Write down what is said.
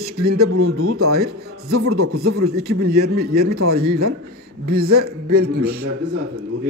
Değişikliğinde bulunduğu dair 09.03.2020 tarihiyle bize belirtmiş. Gönderdi zaten. Nuri.